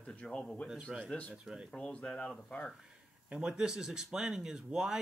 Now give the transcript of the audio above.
The Jehovah's Witnesses. That's right. This blows that out of the park. And what this is explaining is why